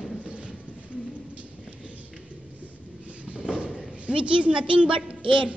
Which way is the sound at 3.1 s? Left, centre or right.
Right.